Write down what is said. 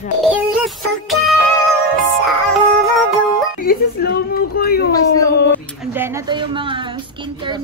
Beautiful girls all over the world. Isi-slow mo ko yun. And then, ito yung mga skincare.